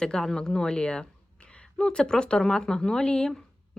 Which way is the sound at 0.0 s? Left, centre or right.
Centre.